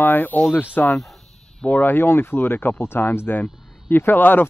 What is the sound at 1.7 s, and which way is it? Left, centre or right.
Speech, left.